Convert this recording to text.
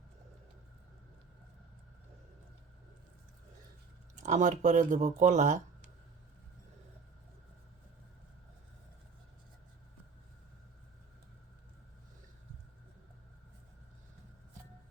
আমার পরে দেবো কলা।